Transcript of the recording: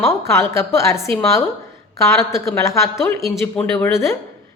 மாவு, 1/4 கப்பு அரிசி மாவு, காரத்துக்கு மிளகாத்தூள், இஞ்சி பூண்டு விழுது.